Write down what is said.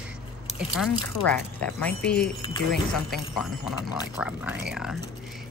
If I'm correct, that might be doing something fun. Hold on while I grab my